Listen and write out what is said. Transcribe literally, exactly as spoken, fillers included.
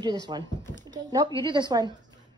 Do this one. Okay. Nope, you do this one.